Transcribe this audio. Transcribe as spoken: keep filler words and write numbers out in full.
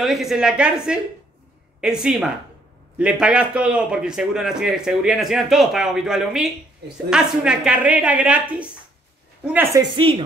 Lo dejes en la cárcel, encima le pagás todo, porque el Seguro Nacional, Seguridad Nacional, todos pagamos Bituach Leumí, hace una carrera gratis, un asesino.